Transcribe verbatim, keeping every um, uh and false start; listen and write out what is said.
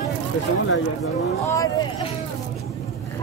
به شما. آره.